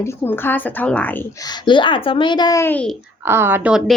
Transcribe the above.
ที่คุ้มค่าสักเท่าไหร่ หรืออาจจะไม่ได้ โดดเด่น